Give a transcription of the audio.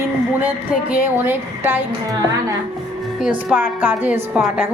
বোনের থেকে অনেকটাই না না। এক্সপার্ট, কাজে এক্সপার্ট। এখন।